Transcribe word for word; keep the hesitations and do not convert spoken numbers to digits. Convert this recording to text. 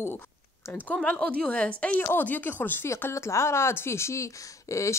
عندكم مع الاوديوهات، اي audio كيخرج فيه قلة العرض، فيه شي.